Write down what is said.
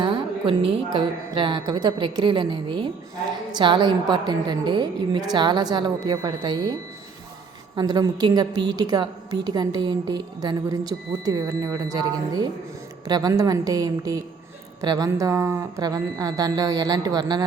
కొన్ని కవిత ప్రక్రియలు అనేవి చాలా ఇంపార్టెంట్ అండి. ఇవి మీకు చాలా చాలా ఉపయోగపడతాయి. అందులో ముఖ్యంగా పీఠిక అంటే ఏంటి, దాని గురించి పూర్తి వివరణ ఇవ్వడం జరిగింది. ప్రబంధం అంటే ఏమిటి, దానిలో ఎలాంటి వర్ణన.